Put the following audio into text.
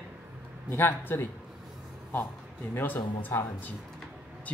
你看这里，也没有什么摩擦痕迹。